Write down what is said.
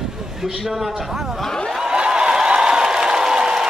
Muchinamata.